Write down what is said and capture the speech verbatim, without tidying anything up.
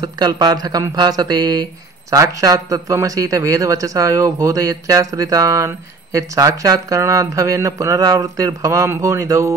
సత్కల్పార్థకం భాసతే. సాక్షాత్ తత్వమసీత వేదవచసాయో బోధయత్యాశ్రితాన్ యత్ సాక్షాత్కరణాద్ భవేన్న పునరావృత్తిర్భవాంభోనిధౌ.